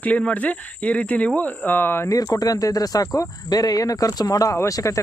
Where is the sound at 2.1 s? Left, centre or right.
Left.